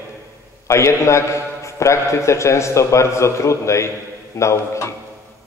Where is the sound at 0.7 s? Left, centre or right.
Left.